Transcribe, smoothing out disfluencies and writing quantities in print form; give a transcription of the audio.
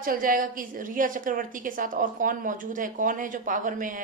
चल जाएगा कि रिया चक्रवर्ती के साथ और कौन मौजूद है, कौन है जो पावर में है।